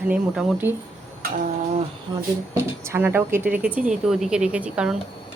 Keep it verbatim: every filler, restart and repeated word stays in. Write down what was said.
এখানে মোটামুটি আমাদের ছানাটাও কেটে রেখেছি, যেহেতু ওদিকে রেখেছি কারণ।